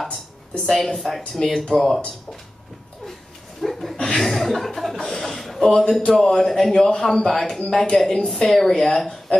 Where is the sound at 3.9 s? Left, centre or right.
Left.